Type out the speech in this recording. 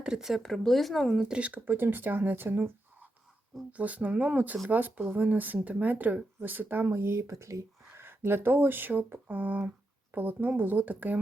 Це приблизно, воно трішки потім стягнеться. Ну, в основному це 2,5 см висота моєї петлі. Для того, щоб полотно було таким.